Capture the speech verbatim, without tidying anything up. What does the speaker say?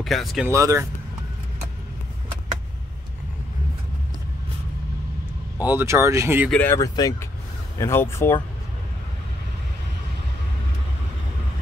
Katskin leather. All the charging you could ever think and hope for.